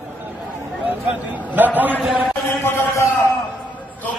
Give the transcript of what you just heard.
मैं पूरी तैयारी नहीं पकड़ता। तो।